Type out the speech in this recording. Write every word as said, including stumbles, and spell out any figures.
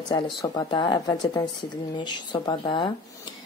Dərəcəli sobada, əvvəlcədən isidilmiş sobada.